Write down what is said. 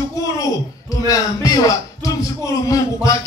Shukuru, tumeambiwa tumshukuru Mungu kwa.